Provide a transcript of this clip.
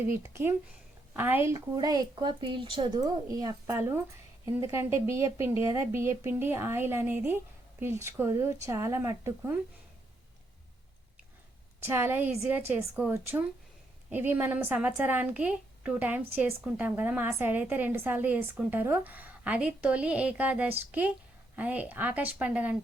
వీటికి ఆయిల్ కూడా ఎక్కువ పీల్చదు ఈ అప్పాలు, ఎందుకంటే బియ్యపిండి కదా, బియ్యపిండి ఆయిల్ అనేది పీల్చుకోదు చాలా మట్టుకు. చాలా ఈజీగా చేసుకోవచ్చు. ఇవి మనం సంవత్సరానికి 2 టైమ్స్ చేసుకుంటాం కదా, మా సైడ్ అయితే 2 సార్లు చేసుకుంటారు. అది తొలి ఏకాదశికి ఆకాశ పండుగ.